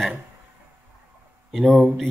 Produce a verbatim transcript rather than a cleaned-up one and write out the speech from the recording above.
You know.